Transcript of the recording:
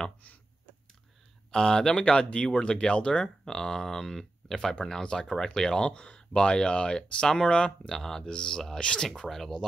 Then we got D Word the Gelder, if I pronounce that correctly at all, by Samura. This is just incredible.